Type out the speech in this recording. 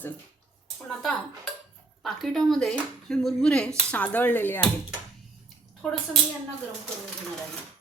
पण आता पाकिटामध्ये हे मुरमुरे सादळलेले आहेत. थोडंसं मी यांना गरम करून घेणार आहे.